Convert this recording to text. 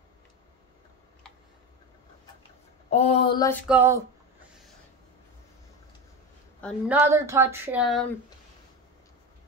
Oh, let's go. Another touchdown.